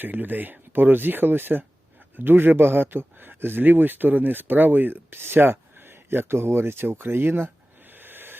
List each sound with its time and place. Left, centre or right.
0.0 s speech: right